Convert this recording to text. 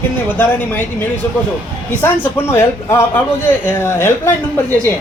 કરીને વધારાની માહિતી મેળવી શકો છો. કિસાન સફરનો આપણો જે હેલ્પલાઇન નંબર જે છે.